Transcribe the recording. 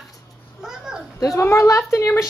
Mama. There's one more left in your machine.